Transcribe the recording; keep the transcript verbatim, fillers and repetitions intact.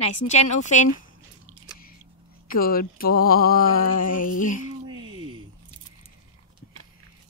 Nice and gentle, Finn. Good boy. Finley.